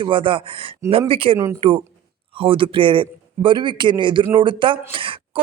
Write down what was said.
ನಂಬಿಕೆಯನ್ನುಂಟು. ಹೌದು ಪ್ರಿಯರೇ, ಬರುವಿಕೆಯನ್ನು ಎದುರು ನೋಡುತ್ತಾ.